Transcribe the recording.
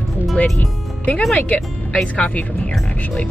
Litty. I think I might get iced coffee from here actually.